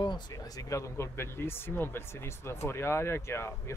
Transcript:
Sì, ha siglato un gol bellissimo, un bel sinistro da fuori area che ha